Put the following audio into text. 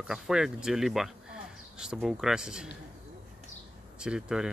Кафе где-либо, чтобы украсить территорию.